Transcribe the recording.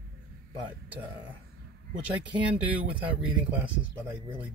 But, which I can do without reading glasses, but I really